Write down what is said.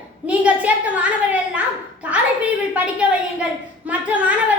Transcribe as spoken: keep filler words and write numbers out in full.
நீங்கள் சேர்த்த மாணவர்கள் எல்லாம் காலை பிரிவில் படிக்க வையுங்கள். மற்ற மாணவர்கள்.